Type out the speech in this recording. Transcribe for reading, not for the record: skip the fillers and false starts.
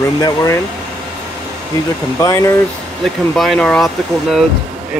Room that we're in. These are combiners that combine our optical nodes.